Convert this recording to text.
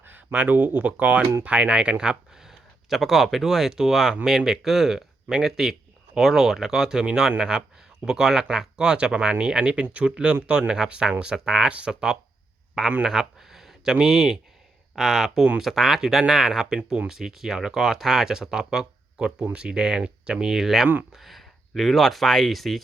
มาดูอุปกรณ์ภายในกันครับ จะประกอบไปด้วยตัว Main Breaker Magnetic Overload แล้วก็ Terminal นะครับ อุปกรณ์หลักๆ ก็จะประมาณนี้ อันนี้เป็นชุดเริ่มต้นนะครับ สั่ง Start Stop ปั๊มนะครับ จะมี ปุ่ม Start อยู่ด้านหน้านะครับ เป็นปุ่มสีเขียว แล้วก็ถ้าจะ Stop ก็กดปุ่มสีแดง จะมี lamp หรือหลอดไฟสี